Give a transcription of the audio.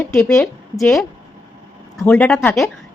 টেপের যে হোল্ডারটা থাকে।